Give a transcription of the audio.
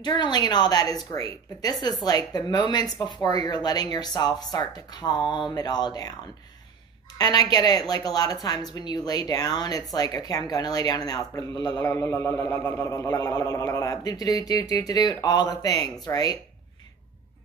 Journaling and all that is great, but this is like the moments before you're letting yourself start to calm it all down. And I get it, like a lot of times when you lay down, it's like, okay, I'm going to lay down and now all the things, right?